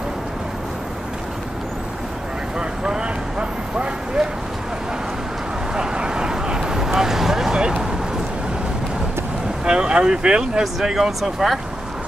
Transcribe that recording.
Quack, quack, quack. Happy quack, yeah. Happy birthday. How are you feeling? How's the day going so far?